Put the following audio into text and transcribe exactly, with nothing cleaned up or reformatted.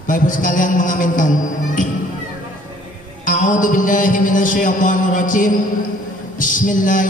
Bapak Ibu sekalian mengaminkan. A'udzu billahi minasyaitonir rajim. Bismillahirrahmanirrahim.